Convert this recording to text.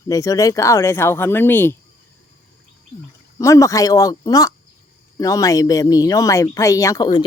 ได้เท่าใดก็เอาได้เท่าคันมันมี มันบ่ไข่ออกเนาะ หน่อไม้แบบนี้หน่อไม้ไผ่หยังเขาเอิ้น